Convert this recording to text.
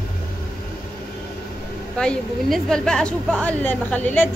طيب وبالنسبة بقى شوف بقى المخللات.